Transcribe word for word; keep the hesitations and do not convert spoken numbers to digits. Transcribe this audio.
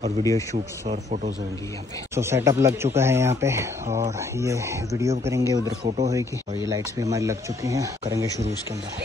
और video shoots और photos होंगी यहाँ पे। सो सेटअप लग चुका है यहाँ पे और ये वीडियो करेंगे, उधर फोटो होगी और ये लाइट्स भी हमारी लग चुकी हैं, करेंगे शुरू इसके अंदर।